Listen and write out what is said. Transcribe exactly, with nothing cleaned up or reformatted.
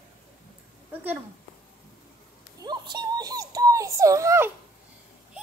Look at him. You see what he's doing? Say hi.